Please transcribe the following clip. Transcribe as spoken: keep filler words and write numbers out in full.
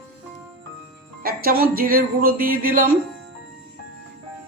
এক চামচ জিরের গুঁড়ো দিয়ে দিলাম।